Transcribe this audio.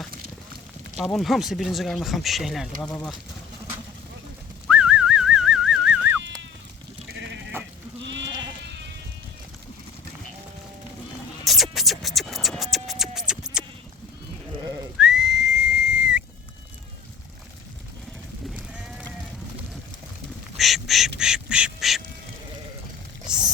Bax, bunun hamısı birinci qarına xam eşəklərdir. Bax, bax, bax.